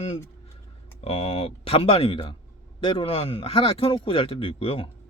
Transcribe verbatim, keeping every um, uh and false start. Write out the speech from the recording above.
어, 반반입니다. 때로는 하나 켜놓고 잘 때도 있고요.